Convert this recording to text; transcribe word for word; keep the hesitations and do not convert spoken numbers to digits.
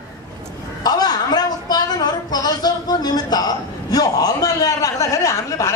अब हाम्रा उत्पादनहरू प्रदर्शनको निमित्त यो हलमा ल्याएर राख्दाखेरि हामीले भाडा।